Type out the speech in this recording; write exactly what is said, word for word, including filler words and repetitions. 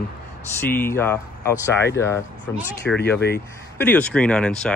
See uh, outside uh, from the security of a video screen on inside.